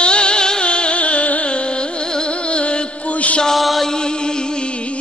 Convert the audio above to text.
कुशाई।